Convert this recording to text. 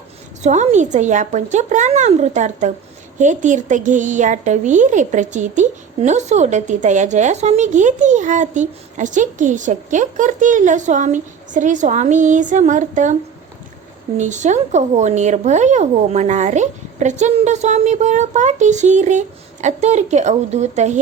स्वामीच या पंचप्राणामृतार्थ. हे तीर्थ घेई या टवी रे प्रचिती, न सोडती तया जया स्वामी घेती हाती. अशक्य शक्य करतील स्वामी श्री स्वामी समर्थ. निशंक हो निर्भय हो मनारे, प्रचंड स्वामी बळ पाठीशी रे. अतर्क्य अवधूत हे.